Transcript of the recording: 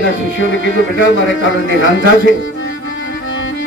શિષ્યોને કીધું, બેટા, મારે કાલે દેહાંત થશે.